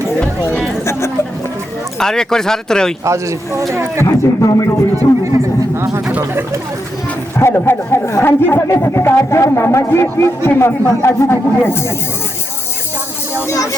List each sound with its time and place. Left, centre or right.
0.9 s a sound: left
2.0 s speech: centre
3.0 s speech: right
3.9 s speech: left
4.9 s speech: right
6.1 s speech: right
7.3 s a man's voice: left